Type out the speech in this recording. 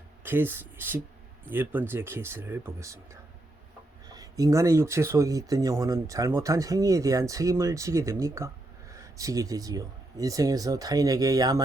케이스 10번째 케이스를 보겠습니다. 인간의 육체 속에 있던 영혼은 잘못한 행위에 대한 책임을 지게 됩니까? 지게 되지요. 인생에서 타인에게 야만